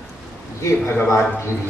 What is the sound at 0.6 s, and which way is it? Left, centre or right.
Speech, left.